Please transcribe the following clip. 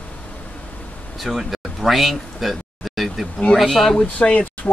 To the brain, the brain. Yes, I would say it's